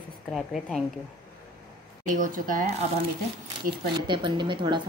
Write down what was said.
Subscribe करें। Thank you. हो चुका है। अब हम इसे इस पन्नी में थोड़ा सा।